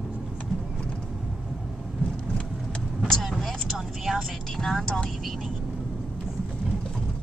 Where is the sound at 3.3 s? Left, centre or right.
Centre.